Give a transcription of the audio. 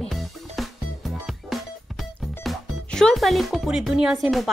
शोएब मलिक को पूरी दुनिया से।